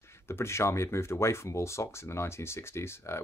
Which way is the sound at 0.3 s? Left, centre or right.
Left.